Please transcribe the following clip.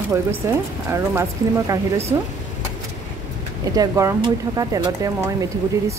হৈ গৈছে আৰু মাছখিনি মই কাঢ়ি লৈছোঁ। এতিয়া গৰম হৈ থকা তেলতে মই মেথি গুটি দিছোঁ।